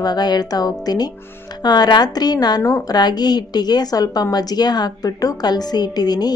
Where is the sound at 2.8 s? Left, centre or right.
Left.